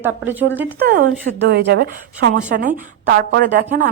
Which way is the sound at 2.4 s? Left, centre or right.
Right.